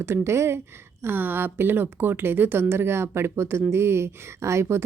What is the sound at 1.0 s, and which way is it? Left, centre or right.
A woman's voice, right.